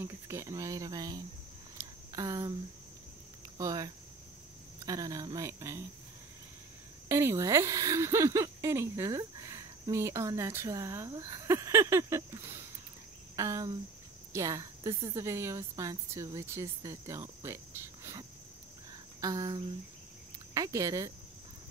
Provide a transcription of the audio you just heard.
Think it's getting ready to rain. Or, I don't know, it might rain. Anyway, anywho, me au natural. Yeah, this is the video response to Witches That Don't Witch. I get it.